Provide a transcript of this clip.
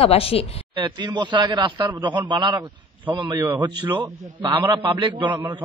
এলাকাবাসী। 3 বছর আগে রাস্তার যখন বানার হচ্ছিল, তো আমরা পাবলিক মানে।